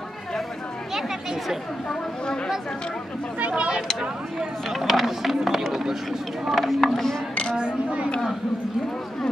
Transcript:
Не был большой.